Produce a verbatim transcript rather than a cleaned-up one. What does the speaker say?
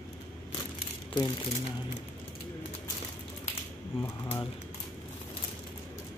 twenty-nine. Mahal.